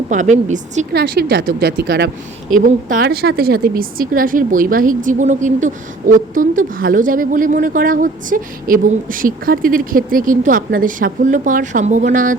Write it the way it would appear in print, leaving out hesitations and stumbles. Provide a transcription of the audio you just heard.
পাবেন বৃশ্চিক রাশির জাতক জাতিকারা। এবং তার সাথে সাথে বৃশ্চিক রাশির বৈবাহিক জীবনও কিন্তু অত্যন্ত ভালো যাবে বলে মনে করা হচ্ছে এবং শিক্ষার্থীদের ক্ষেত্রে কিন্তু আপনাদের সাফল্য পাওয়ার সম্ভাবনা।